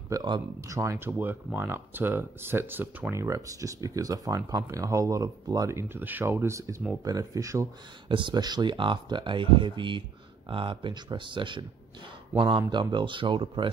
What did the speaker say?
But I'm trying to work mine up to sets of 20 reps just because I find pumping a whole lot of blood into the shoulders is more beneficial, especially after a heavy bench press session. One arm dumbbell shoulder press.